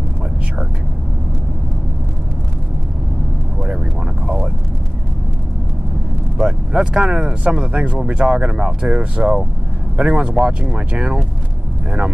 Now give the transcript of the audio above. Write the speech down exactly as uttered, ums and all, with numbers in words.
Mud shark. Or whatever you want to call it. But that's kind of some of the things we'll be talking about too. So if anyone's watching my channel and I'm